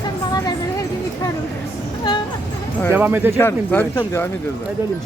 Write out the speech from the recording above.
Sen bana ver, ben her gün yıkarım. Evet. Devam edecek miyim? Tabii, devam ediyoruz. Edelim.